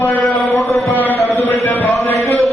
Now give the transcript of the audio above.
30,000 కోట్ల రూపాయలు ఖర్చు పెట్టే ప్రాజెక్టు.